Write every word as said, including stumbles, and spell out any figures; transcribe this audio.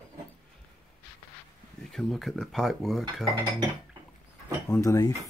You can look at the pipe work um, underneath.